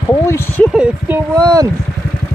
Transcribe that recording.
Holy shit, it still runs!